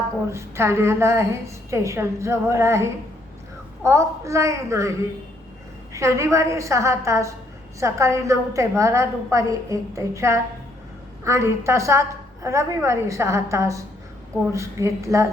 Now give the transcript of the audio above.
Course ठाण्याला आहे, स्टेशनजवळ आहे, ऑफलाईन आहे. शनिवारी 6 तास, सकाळी 9 ते 12, दुपारी 1 ते 4 आणि तसाच रविवारी 6 तास कोर्स घेतला.